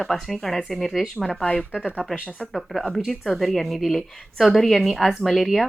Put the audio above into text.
तपासणी करण्याचे निर्देश मनपा आयुक्त तथा प्रशासक डॉक्टर अभिजित चौधरी यांनी दिले. चौधरी यांनी आज मलेरिया.